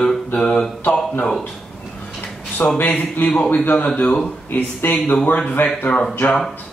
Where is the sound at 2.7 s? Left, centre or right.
Left.